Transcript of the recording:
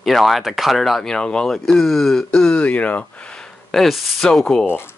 You know, I have to cut it up, you know, going like, you know. That is so cool.